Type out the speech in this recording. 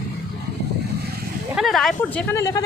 এখানে রায়পুর যেখানে লেখা।